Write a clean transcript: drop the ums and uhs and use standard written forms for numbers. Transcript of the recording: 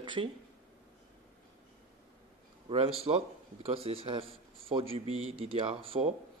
Battery, RAM slot, because it have 4 GB DDR4.